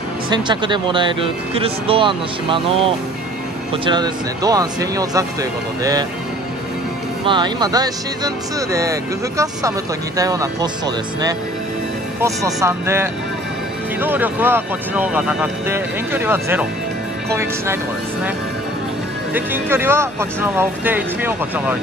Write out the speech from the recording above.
先着でもらえるククルス・ドアンの島のこちらですね、ドアン専用ザクということで、まあ今シーズン2でグフカスタムと似たようなコストですね。コスト3で機動力はこっちの方が高くて遠距離は0、攻撃しないところですね。で近距離はこっちの方が多くて HP もこっちの方が多い。